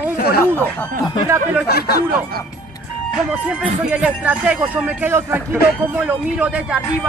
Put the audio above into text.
Un boludo, mi rap te lo estructuro. Como siempre soy el estratego, yo me quedo tranquilo como lo miro desde arriba.